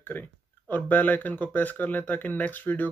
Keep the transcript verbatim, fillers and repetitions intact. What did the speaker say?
करें और bell icon को प्रेस कर लें ताकि नेक्स्ट वीडियो।